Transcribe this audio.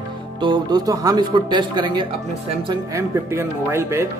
तो दोस्तों हम इसको टेस्ट करेंगे अपने Samsung M51 mobile पे।